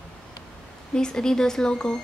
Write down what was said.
This Adidas logo.